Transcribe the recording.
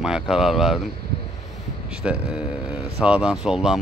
Karar verdim. İşte sağdan soldan.